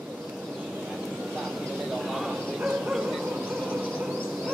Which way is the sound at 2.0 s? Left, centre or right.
Centre.